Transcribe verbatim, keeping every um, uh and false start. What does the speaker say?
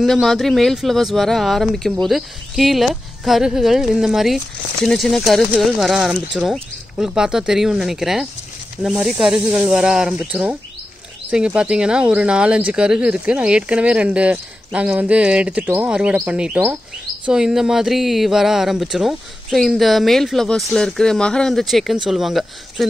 இந்த மாதிரி மேல் ஃப்ளவர்ஸ் வர ஆரம்பிக்கும் போது கீழே கருகுகள், இந்த மாதிரி சின்ன சின்ன கருகுகள் வர ஆரம்பிச்சிரும். உங்களுக்கு பார்த்தா தெரியும்னு நினைக்கிறேன். இந்த மாதிரி கருகுகள் வர ஆரம்பிச்சிரும். ஸோ இங்கே பார்த்தீங்கன்னா ஒரு நாலஞ்சு கருகு இருக்குது. நான் ஏற்கனவே ரெண்டு நாங்கள் வந்து எடுத்துட்டோம், அறுவடை பண்ணிட்டோம். ஸோ இந்த மாதிரி வர ஆரம்பிச்சிரும். ஸோ இந்த மேல் ஃப்ளவர்ஸில் இருக்கிற மகரந்த சேக்குன்னு சொல்லுவாங்க. ஸோ.